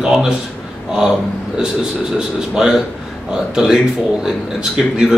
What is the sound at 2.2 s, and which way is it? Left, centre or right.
Speech, centre.